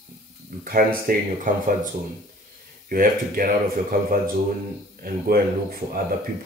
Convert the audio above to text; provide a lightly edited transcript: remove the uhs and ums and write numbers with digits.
You can't stay in your comfort zone. You have to get out of your comfort zone and go and look for other people.